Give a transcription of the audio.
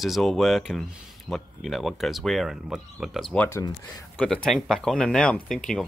All work and what, you know, what goes where and what does what. And I've got the tank back on, and now I'm thinking of